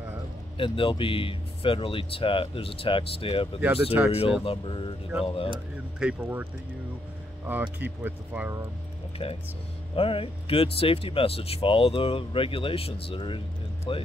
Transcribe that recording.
And they'll be federally taxed. There's a tax stamp and there's serial numbered and all that. Yeah, and paperwork that you keep with the firearm. Okay. So. All right. Good safety message. Follow the regulations that are in place.